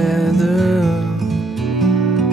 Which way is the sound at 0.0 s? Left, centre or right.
Centre.